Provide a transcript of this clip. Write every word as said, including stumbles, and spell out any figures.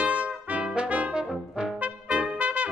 (no speech)